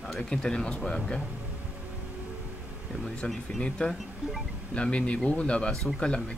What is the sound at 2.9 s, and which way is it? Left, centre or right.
Speech, centre.